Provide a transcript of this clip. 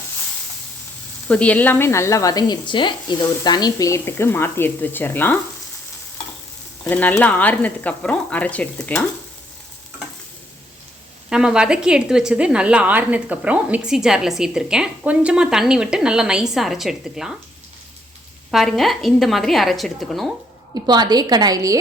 இப்போ இது எல்லாமே நல்லா வதங்கிருச்சு. இதை ஒரு தனி பிளேட்டுக்கு மாற்றி எடுத்து வச்சிடலாம். அது நல்லா ஆறுனதுக்கப்புறம் அரைச்சி எடுத்துக்கலாம். நம்ம வதக்கி எடுத்து வச்சது நல்லா ஆறுனதுக்கப்புறம் மிக்சி ஜாரில் சேர்த்துருக்கேன். கொஞ்சமாக தண்ணி விட்டு நல்லா நைஸாக அரைச்சி எடுத்துக்கலாம். பாருங்கள், இந்த மாதிரி அரைச்சி எடுத்துக்கணும். இப்போ அதே கடாயிலேயே